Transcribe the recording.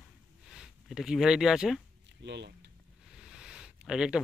এটা কি ভ্যারাইটি আছে? ললাট। এক একটা।